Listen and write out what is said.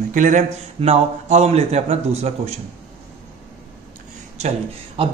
Clear है? Now अब हम लेते हैं अपना दूसरा क्वेश्चन। चलिए अब।